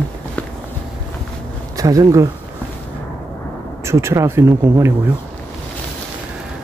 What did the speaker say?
자전거 주차를 할 수 있는 공간이고요.